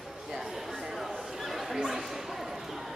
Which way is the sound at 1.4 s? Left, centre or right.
Centre.